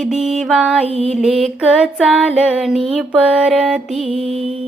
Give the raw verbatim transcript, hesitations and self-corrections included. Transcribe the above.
दिवाई लेक चालणी परती.